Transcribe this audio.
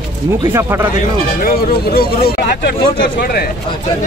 मुंह कैसा फट रहा देखना। रुक रुक रुक रुक, छोड़ रहे।